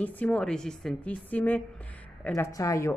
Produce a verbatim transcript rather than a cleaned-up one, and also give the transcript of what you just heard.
Benissimo, resistentissime, l'acciaio.